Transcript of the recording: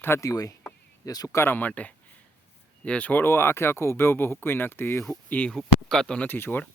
થતી હોય જે સુકારા માટે, જે છોડવો આખે આખો ઊભે ઊભો હુકવી નાખતી હોય, એ હુકાતો નથી છોડ.